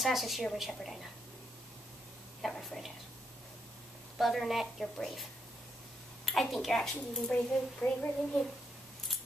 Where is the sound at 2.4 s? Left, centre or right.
Centre.